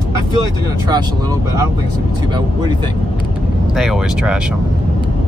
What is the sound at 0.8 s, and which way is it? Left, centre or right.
Speech, centre.